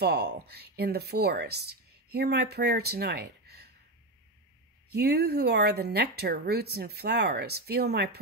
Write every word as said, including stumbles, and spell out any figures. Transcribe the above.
in the forest, hear my prayer tonight. You who are the nectar, roots, and flowers, feel my